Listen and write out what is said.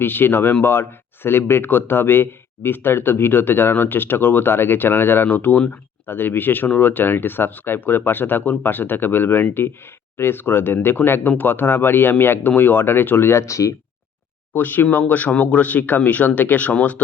20শে November celebrate করতে হবে, বিস্তারিত ভিডিওতে জানানোর চেষ্টা করব। তার আগে চ্যানেলে যারা নতুন তাদের বিশেষ অনুরোধ, চ্যানেলটি সাবস্ক্রাইব করে পাশে থাকুন, পাশে থাকা বেল বাটনটি প্রেস করে দেন। দেখুন, একদম কথা না বাড়িয়ে আমি একদম ওই অর্ডারে চলে যাচ্ছি। পশ্চিমবঙ্গ সমগ্র শিক্ষা মিশন থেকে সমস্ত